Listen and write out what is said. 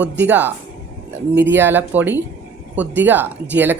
కొద్దిగా మిరియాల పొడి, కొద్దిగా జీలకర్ర.